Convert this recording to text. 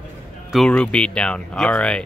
Guru Beatdown. Yep. All right.